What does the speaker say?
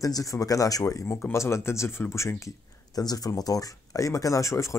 تنزل في مكان عشوائي، ممكن مثلا تنزل في البوشينكي، تنزل في المطار، اي مكان عشوائي في.